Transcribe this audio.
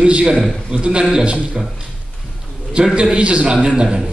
시간에 어떤 날인지 아십니까? 절대로 잊어서는 안 되는 날이에요.